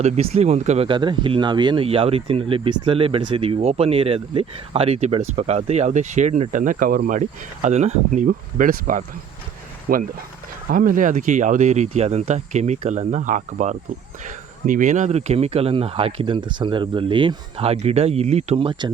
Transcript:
ಅದು ಬಿಸಿಲಿಗೆ ಹೊಂದ್ಕೋಬೇಕಾದ್ರೆ ಇಲ್ಲಿ ನಾವೇನು ಯಾವ ರೀತಿಯಲ್ಲಿ ಬಿಸಿಲಲ್ಲೇ ಬೆಳೆಸಿದ್ದೀವಿ ಓಪನ್ ಏರಿಯಾದಲ್ಲಿ, ಆ ರೀತಿ ಬೆಳೆಸ್ಬೇಕಾಗುತ್ತೆ. ಯಾವುದೇ ಶೇಡ್ ನೆಟ್ಟನ್ನು ಕವರ್ ಮಾಡಿ ಅದನ್ನು ನೀವು ಬೆಳೆಸಬಾರ್ದು ಒಂದು. ಆಮೇಲೆ ಅದಕ್ಕೆ ಯಾವುದೇ ರೀತಿಯಾದಂಥ ಕೆಮಿಕಲನ್ನು ಹಾಕಬಾರ್ದು. ನೀವೇನಾದರೂ ಕೆಮಿಕಲನ್ನು ಹಾಕಿದಂಥ ಸಂದರ್ಭದಲ್ಲಿ ಆ ಗಿಡ ಇಲ್ಲಿ ತುಂಬ ಚೆನ್ನಾಗಿ.